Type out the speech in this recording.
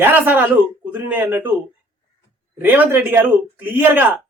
బేరసారాలు కుదిరినాయి అన్నట్టు రేవంత్ రెడ్డి గారు క్లియర్ గా